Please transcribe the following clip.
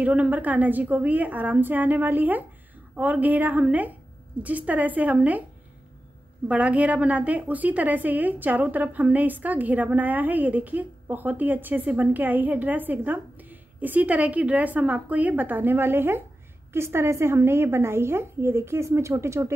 0 number Kanha ji को भी ये आराम से आने वाली है। और घेरा हमने जिस तरह से हमने बड़ा घेरा बनाते हैं उसी तरह से ये चारों तरफ हमने इसका घेरा बनाया है। ये देखिए बहुत ही अच्छे से बन के आई है ड्रेस एकदम। इसी तरह की ड्रेस हम आपको ये बताने वाले हैं किस तरह से हमने ये बनाई है। ये देखिए इसमें छोटे छोटे।